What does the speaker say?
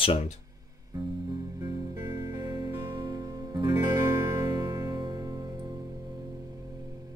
Scheint.